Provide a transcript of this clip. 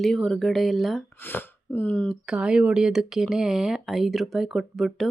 ಇಲ್ಲಿ ಹೊರಗಡೆ ಎಲ್ಲ ಕಾಯಿ ಒಡೆಯೋದಕ್ಕೇನೆ 5 ರೂಪಾಯಿ ಕೊಟ್ಬಿಟ್ಟು.